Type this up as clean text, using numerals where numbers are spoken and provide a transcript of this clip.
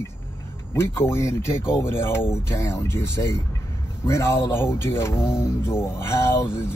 We go in and take over that whole town, just say, rent all the hotel rooms or houses.